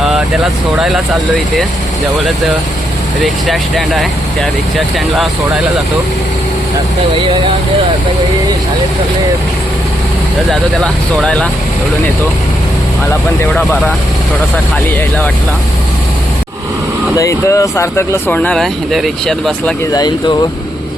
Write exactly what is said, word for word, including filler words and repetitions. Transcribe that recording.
अ, त्याला सोडायला चाललो. इथे जवळच रिक्षा स्टँड आहे, त्या रिक्षा स्टँडला सोडायला जातो. सार्थक भाई बघा, म्हणजे सार्थक भाई शाळेत चालले, तर जातो त्याला सोडायला, सोडून येतो. मला पण तेवढा बरा थोडासा खाली यायला वाटला. आता इथं सार्थकला सोडणार आहे. इथे रिक्षात बसला की जाईल तो.